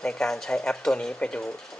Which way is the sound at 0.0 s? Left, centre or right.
Centre.